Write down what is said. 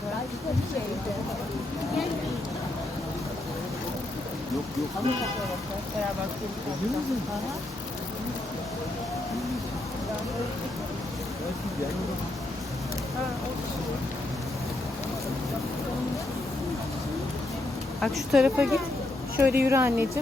Başka bir şeydi. Yok yok. Beraber Belki gel o zaman. Bak şu tarafa git. Şöyle yürü anneciğim.